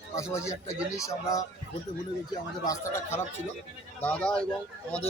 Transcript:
পাশাপাশি একটা জিনিস আমরা বলতে ভুলে গেছি, আমাদের রাস্তাটা খারাপ ছিল। দাদা এবং আমাদের।